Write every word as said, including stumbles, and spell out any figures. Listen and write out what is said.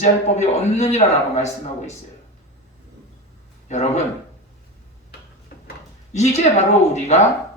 할 법이 없느니라라고 말씀하고 있어요. 여러분, 이게 바로 우리가